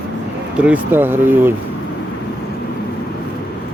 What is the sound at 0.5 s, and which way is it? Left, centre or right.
Speech, centre.